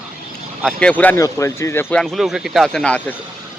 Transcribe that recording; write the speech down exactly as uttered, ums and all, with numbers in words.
আজকে পুরা নিয়ত করেছি যে পুরান ফুলের উপরে কিতা আছে না আছে।